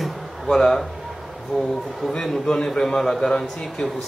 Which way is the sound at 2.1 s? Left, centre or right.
Centre.